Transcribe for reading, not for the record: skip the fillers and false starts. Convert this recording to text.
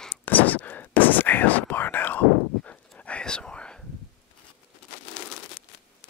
This is ASMR now. ASMR.